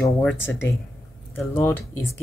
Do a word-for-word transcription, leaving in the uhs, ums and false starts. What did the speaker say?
Your word today. The Lord is